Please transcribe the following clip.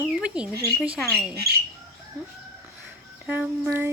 ผู้หญิงหรือเป็นผู้ชาย ทำไม